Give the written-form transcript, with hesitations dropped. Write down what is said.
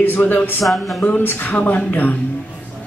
Without sun, the moon's come undone.